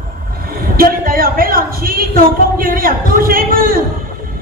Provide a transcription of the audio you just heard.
Yog li ntawd yog peb los ntsib tus phooj ywg li yom, Tub Zeb Vwj.